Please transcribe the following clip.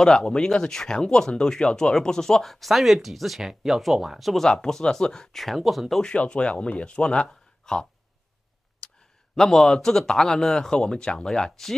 的，我们应该是全过程都需要做，而不是说3月底之前要做完，是不是啊？不是的，是全过程都需要做呀。我们也说了，好，那么这个答案呢，和我们讲的呀，基。